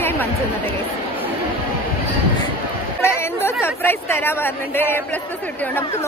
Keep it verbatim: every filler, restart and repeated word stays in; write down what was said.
ഞാൻ മനസ്സിലുണ്ട്. എന്തോ സർപ്രൈസ് തരാൻ പറഞ്ഞിട്ടുണ്ട്. A plus plus കിട്ടിയോണ്ട് നമുക്ക്.